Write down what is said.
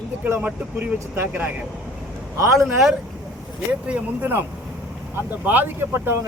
இந்துக்களை மட்டும் குறி வச்சு தாக்குறாங்க. ஆளுநர் நேற்றைய முன்தினம் அந்த பாதிக்கப்பட்டவங்க.